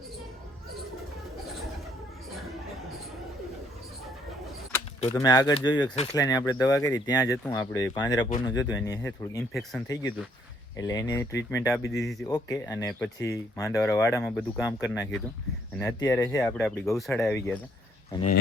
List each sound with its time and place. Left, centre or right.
5.2 s speech: centre
10.8 s speech: centre
12.3 s speech: centre
14.3 s speech: centre
14.7 s speech: centre